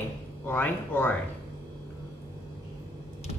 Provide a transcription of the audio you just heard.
Oi, oi.